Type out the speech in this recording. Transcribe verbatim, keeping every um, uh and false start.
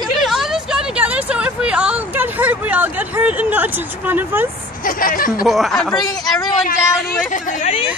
Can we all just go together so if we all get hurt, we all get hurt and not just one of us? Okay. Wow. I'm bringing everyone down with me. Ready?